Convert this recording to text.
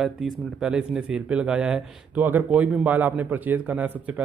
है, 30 मिनट पहले इसने सेल पे लगाया है। तो अगर कोई भी मोबाइल आपने परचेज़ करना है सबसे पहले।